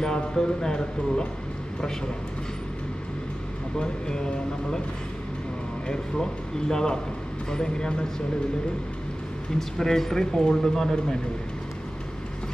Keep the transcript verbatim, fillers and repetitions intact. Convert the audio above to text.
ഇല്ലാത്തൊരു നേരത്തുള്ള പ്രഷറാണ്. അപ്പോൾ നമ്മൾ എയർ ഫ്ലോ ഇല്ലാതാക്കണം. അപ്പോൾ അതെങ്ങനെയാണെന്ന് വെച്ചാൽ ഇതിലൊരു ഇൻസ്പിറേറ്ററി ഹോൾഡ് എന്ന് പറഞ്ഞൊരു മാനുവറുണ്ട്.